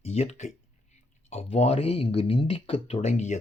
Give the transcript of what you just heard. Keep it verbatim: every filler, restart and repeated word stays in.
இயற்கை. அவ்வாறே இங்கு நிந்திக்கத் தொடங்கிய.